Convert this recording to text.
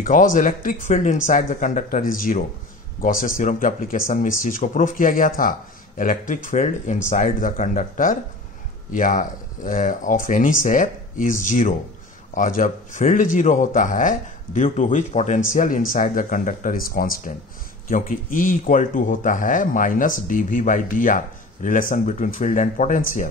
Because electric field inside the conductor is zero. Gauss's theorem के application में इस चीज को प्रूफ किया गया था। Electric field inside the conductor या of any shape is zero, और जब फील्ड जीरो होता है due to which potential inside the conductor is constant, क्योंकि E equal to होता है minus dV by dr, relation between field and potential.